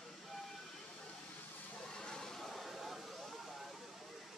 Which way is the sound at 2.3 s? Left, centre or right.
Centre.